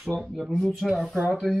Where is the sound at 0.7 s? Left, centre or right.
Centre.